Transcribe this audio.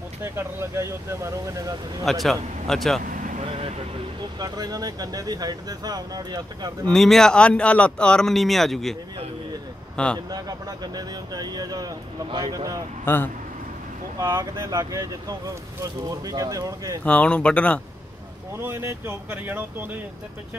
اتے کٹر لگیا جی، اتے مارو گے نگاہ تسیں۔ اچھا اچھا۔ اوہ کٹر ایہناں نے گنے دی ہائٹ دے حساب نال ایڈجسٹ کر دینا۔ نیویں آ لت آرم نیویں آ جو گے۔ ایہہ وی آ جو گی ایہہ۔ ہاں۔ جنا کو اپنا گنے دی اچائی ہے جاں لمبا گنا، اوہ آگ دے لاگے جتھوں کجھ ہور وی کہندے ہون گے۔ ہاں، اوہنوں وڈھنا۔ اوہنوں ایہنے چاپ کری جانا اتوں دی تے پچھے۔